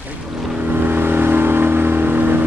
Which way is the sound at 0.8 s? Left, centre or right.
Right.